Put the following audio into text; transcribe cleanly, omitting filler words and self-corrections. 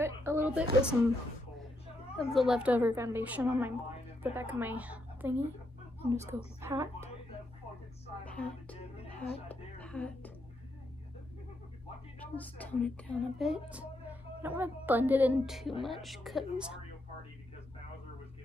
A little bit with some of the leftover foundation on the back of my thingy, and just go pat, pat, pat, pat. Just tone it down a bit. I don't want to blend it in too much because